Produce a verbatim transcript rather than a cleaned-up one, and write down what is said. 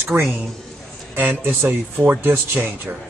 Screen, and it's a four disc changer.